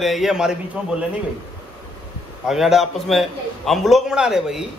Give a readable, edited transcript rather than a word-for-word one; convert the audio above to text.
ये हमारे बीच में बोले नहीं भाई, हम यहाँ आपस में हम व्लॉग बना रहे भाई।